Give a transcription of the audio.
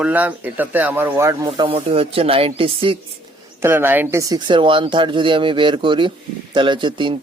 বললাম এটাতে আমার ওয়াট মোটামুটি হচ্ছে 96। তাহলে 96-এর 1/3 যদি আমি বের করি, তাহলে হচ্ছে 3।